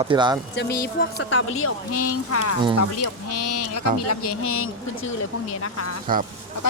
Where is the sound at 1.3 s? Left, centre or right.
Left.